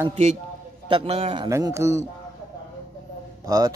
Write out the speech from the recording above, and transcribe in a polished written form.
ងទាចទឹកហ្នឹងអាហ្នឹងគឺប្រើ។